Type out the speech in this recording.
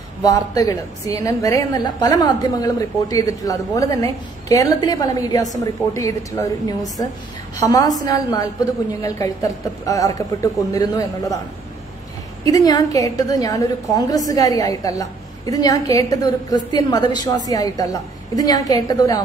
വാർത്തകൾ CNN വരെ എന്നല്ല, പല മാധ്യമങ്ങളും റിപ്പോർട്ട് ചെയ്തിട്ടുള്ള, അതുപോലെ തന്നെ കേരളത്തിലെ പല മീഡിയാസും റിപ്പോർട്ട് ചെയ്തിട്ടുള്ള ഒരു ന്യൂസ് ഹമാസിനാൽ 40 കുഞ്ഞുങ്ങൾ കഴുത്തറുക്കപ്പെട്ടു കൊന്നിരുന്നു എന്നുള്ളതാണ്. ഇത് ഞാൻ കേട്ടത് ഞാനൊരു കോൺഗ്രസുകാരിയായിട്ടല്ല, ഇത് ഞാൻ കേട്ടത് ഒരു ക്രിസ്ത്യൻ മതവിശ്വാസിയായിട്ടല്ല, ഇത് ഞാൻ കേട്ടത് ഒരു